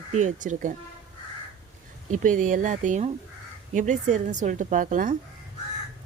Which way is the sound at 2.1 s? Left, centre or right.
Right.